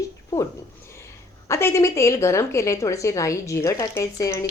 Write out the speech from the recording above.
फोडणी. आता इथे मी तेल गरम केलं आहे, थोडेसे राई जिरं टाकायचे आणि.